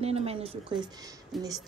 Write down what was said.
In a maintenance request, and it's